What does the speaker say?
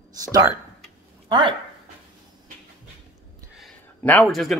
Start. All right. Now we're just going to